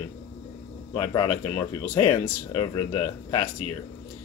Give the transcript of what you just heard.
My product in more people's hands over the past year.